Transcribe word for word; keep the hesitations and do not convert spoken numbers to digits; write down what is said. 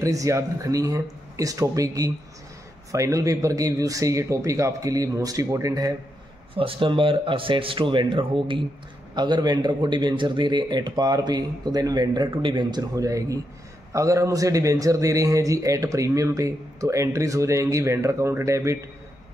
Entries याद रखनी है इस टॉपिक की। फाइनल पेपर के व्यू से ये टॉपिक आपके लिए मोस्ट इंपॉर्टेंट है। First number assets to vendor होगी। अगर वेंडर को डिबेंचर दे रहे हैं एट पार पे तो then vendor to debenture हो जाएगी। अगर हम उसे डिबेंचर दे रहे हैं जी एट प्रीमियम पे तो एंट्रीज हो जाएंगी vendor account debit.